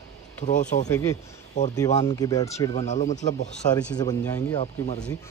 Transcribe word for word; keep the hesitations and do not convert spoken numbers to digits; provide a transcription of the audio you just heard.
Throw सोफे की और दीवान की बेडशीट बना लो, मतलब बहुत सारी चीज़ें बन जाएंगी, आपकी मर्ज़ी।